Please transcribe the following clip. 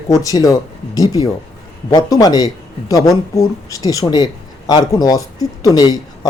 করছিল ডিপিও। বর্তমানে দমনপুর স্টেশনের আর কোনো অস্তিত্ব নেই।